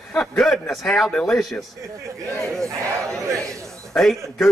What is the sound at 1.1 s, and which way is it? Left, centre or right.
Music, centre.